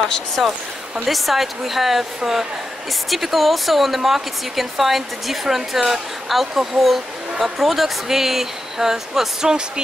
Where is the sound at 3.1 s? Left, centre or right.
Centre.